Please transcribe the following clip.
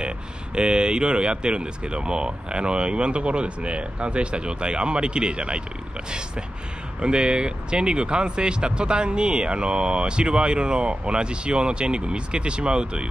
いろいろやってるんですけども、今のところですね、完成した状態があんまり綺麗じゃないという感じですね。で、チェーンリンク完成した途端に、シルバー色の同じ仕様のチェーンリンク見つけてしまうという。